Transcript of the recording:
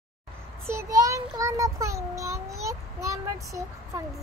Today I'm going to play Minion number 2 from